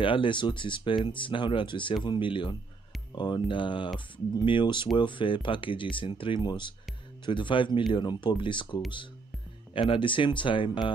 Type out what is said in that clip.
Alex Otti spent 927 million on meals welfare packages in 3 months, 25 million on public schools. And at the same time,